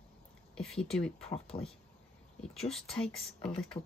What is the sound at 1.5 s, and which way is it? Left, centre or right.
Speech, centre.